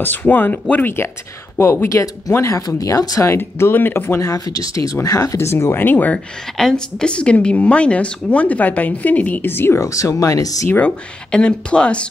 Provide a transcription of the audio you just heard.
Plus 1, what do we get? Well, we get 1/2 on the outside. The limit of 1/2, it just stays 1/2, it doesn't go anywhere. And this is going to be minus 1 divided by infinity is 0, so minus 0, and then plus